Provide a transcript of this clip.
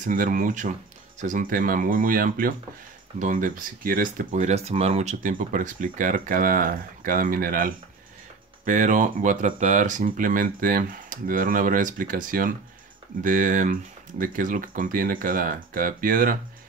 Extender mucho. O sea, es un tema muy muy amplio donde, pues, si quieres te podrías tomar mucho tiempo para explicar cada mineral. Pero voy a tratar simplemente de dar una breve explicación de qué es lo que contiene cada piedra.